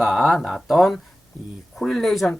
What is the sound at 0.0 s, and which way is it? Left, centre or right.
Speech, centre.